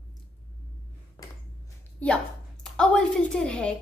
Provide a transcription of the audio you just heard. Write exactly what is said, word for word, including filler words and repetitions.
يلا، أول فلتر هيك.